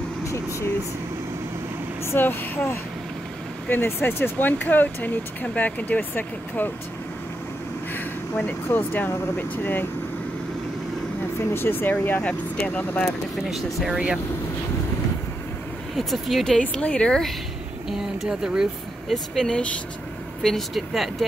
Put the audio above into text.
Cheap shoes. So, oh, goodness, that's just one coat. I need to come back and do a second coat when it cools down a little bit today. And I finish this area. I have to stand on the ladder to finish this area. It's a few days later, and the roof is finished. Finished it that day.